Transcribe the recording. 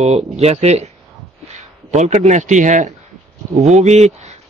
तो जैसे polka dynasty है वो भी।